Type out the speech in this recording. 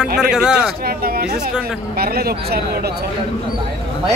అంటున్నారు కదా, డిజాస్టర్ అంటే పర్లేదు, ఒకసారి చూడొచ్చు.